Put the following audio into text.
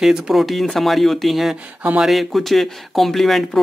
Phase proteins हमारी होती हैं, हमारे कुछ कॉम्प्लीमेंट।